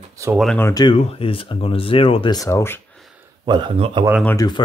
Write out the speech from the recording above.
So what I'm going to do is I'm going to zero this out. Well, what I'm going to do first